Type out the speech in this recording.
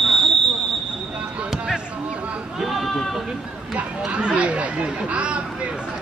Sudah ada seorang. Ya, hampir.